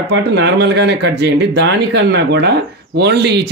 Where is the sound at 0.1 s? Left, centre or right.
Right.